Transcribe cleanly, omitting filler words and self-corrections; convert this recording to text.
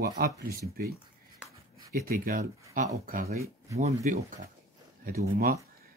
A plus B est égal A au carré moins B au carré. هادو هما.